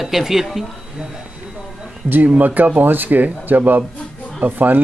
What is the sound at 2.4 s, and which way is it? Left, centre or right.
Speech, right.